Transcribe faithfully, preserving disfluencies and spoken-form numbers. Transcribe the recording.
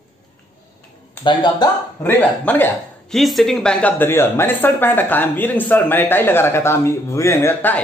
Bank of the river बन गया। He sitting bank of the river. मैंने shirt पहन रखा है, I am wearing shirt. मैंने टाई लगा रखा था, I am wearing tie.